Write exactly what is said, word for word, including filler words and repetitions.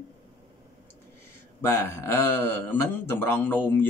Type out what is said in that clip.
បាទ អឺហ្នឹងតម្រងនោម។